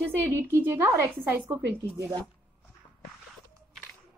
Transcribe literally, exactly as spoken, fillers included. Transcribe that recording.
से रीड कीजिएगा और एक्सरसाइज को फिल कीजिएगा।